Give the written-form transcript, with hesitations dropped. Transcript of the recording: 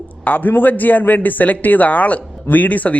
അഭിമുഖം ചെയ്യാൻ വേണ്ടി സെലക്ട് ചെയ്ത ആള് VD.